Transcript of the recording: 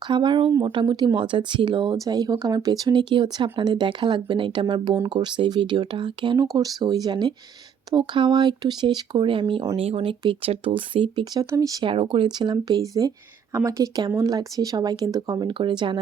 খাবারও মোটামুটি মজা ছিল। যাই হোক, আমার পেছনে কি হচ্ছে আপনাদের দেখা লাগবে না, এটা আমার বোন করছে এই ভিডিওটা, কেন করছে ওই জানে। তো খাওয়া একটু শেষ করে আমি অনেক অনেক পিকচার তুলছি। পিকচার তো আমি শেয়ারও করেছিলাম পেজে। আমাকে কেমন লাগছে সবাই কিন্তু কমেন্ট করে জানা।